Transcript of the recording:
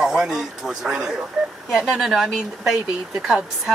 When it was raining. Yeah, no, I mean baby, the cubs.